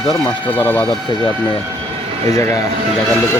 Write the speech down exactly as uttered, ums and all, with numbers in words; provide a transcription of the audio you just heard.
বাজার, মাস্টারপাড়া বাজার থেকে আপনি এই জায়গা জায়গার লোক।